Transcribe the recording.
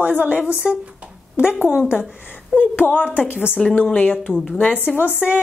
Coisa ler, você dê conta. Não importa que você não leia tudo, né? Se você